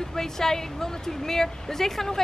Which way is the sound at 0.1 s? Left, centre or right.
Centre.